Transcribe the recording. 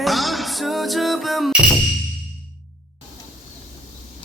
수줍은.